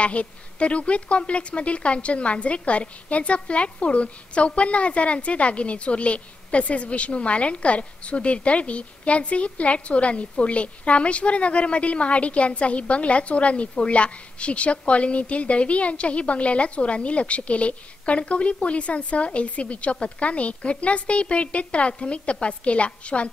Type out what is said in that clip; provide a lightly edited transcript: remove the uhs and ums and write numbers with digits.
आहेत. तर ऋग्वेद कॉम्प्लेक्समधील कांचन मांजरेकर यांचा फ्लॅट फोडून 54,000चे दागिने चोरले. तसेच विष्णू मालणकर, सुधीर दळवी यांचेही फ्लॅट चोरांनी फोडले. रामेश्वर नगरमधील महाडिक यांचाही बंगला चोरांनी फोडला. शिक्षक कॉलनीतील दळवी यांच्याही बंगल्याला चोरांनी लक्ष्य केले. कणकवली पोलिसांसह एलसीबीच्या पथकाने घटनास्थळी भेट देत प्राथमिक तपास केला. श्वान.